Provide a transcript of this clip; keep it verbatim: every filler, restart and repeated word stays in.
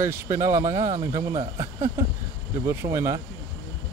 सिफायना लानाङा नोंथांमोना, जोबोर समायना।